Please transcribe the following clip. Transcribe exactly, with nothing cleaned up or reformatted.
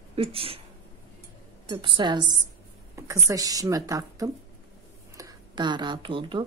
üç bu sefer kısa şişime taktım. Daha rahat oldu.